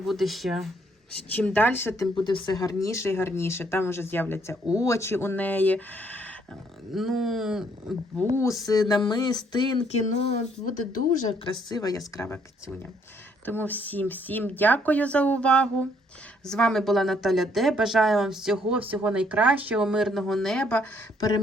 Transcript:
Буде ще. Чим далі, тим буде все гарніше і гарніше. Там вже з'являться очі у неї, ну, буси, намистинки. Ну, буде дуже красива, яскрава кицюня. Тому всім, всім дякую за увагу. З вами була Наталя Д. Бажаю вам всього, всього найкращого, мирного неба, перемоги.